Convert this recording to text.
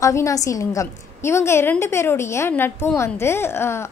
அவினாசி லிங்கம். இவங்க இரண்டு பேருடைய நட்பும் வந்து